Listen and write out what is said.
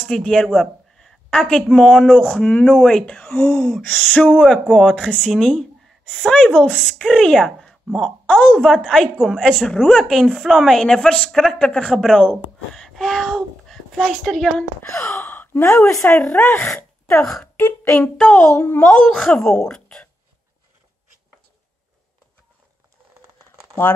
Die deur oop. Ek het ma nog nooit so kwaad gesien nie. Sy wil skree, maar al wat uitkom is rook en vlamme en 'n verskriklike gebrul. Help, fluister Jan. Nou is sy regtig toet en taal mal geword. Maar